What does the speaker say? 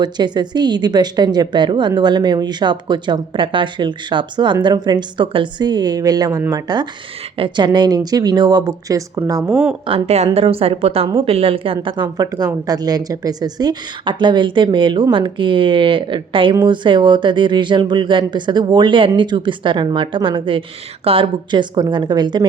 వచ్చేసేసి ఇది బెస్ట్ అని చెప్పారు. అందువల్ల మేము ఈ షాప్కి వచ్చాము, ప్రకాష్ సిల్క్ షాప్స్. అందరం ఫ్రెండ్స్తో కలిసి వెళ్ళామన్నమాట. చెన్నై నుంచి వినోవా బుక్ చేసుకున్నాము. అంటే అందరం సరిపోతాము, పిల్లలకి అంత కంఫర్ట్గా ఉంటుందిలే అని చెప్పేసి అట్లా వెళ్తే మేలు, మనకి టైము సేవ్ అవుతుంది, రీజనబుల్గా అనిపిస్తుంది. ఓల్డే అన్నీ చూపిస్తారనమాట మనకి కారు బుక్ చేసుకొని కనుక వెళ్తే.